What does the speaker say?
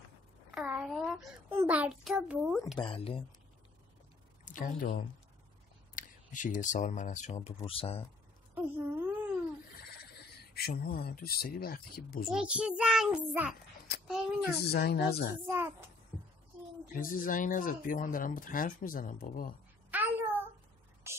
آره، اون بر تو بود؟ بله. گندم، می‌شه یه سوال من از شما بپرسم؟ شما دوست داری وقتی که بزرگ یکی زنگ زد. ببینم. کسی زنگ نزد. زد. کسی زنگ نزد. بیا من دارم با حرف می‌زنم بابا. الو.